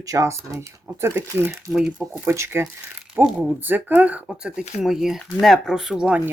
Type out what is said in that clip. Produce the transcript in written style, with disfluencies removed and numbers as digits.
Сучасний. Оце такі мої покупочки по гудзиках. Оце такі мої непросування.